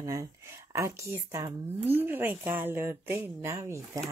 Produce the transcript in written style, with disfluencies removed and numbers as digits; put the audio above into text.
Aquí está mi regalo de Navidad.